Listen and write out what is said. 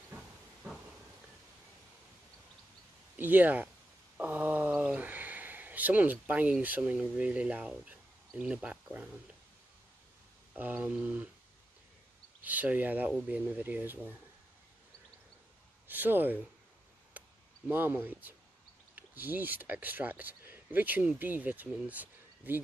Yeah, someone's banging something really loud in the background. So yeah, that will be in the video as well. So, Marmite, yeast extract, rich in B vitamins,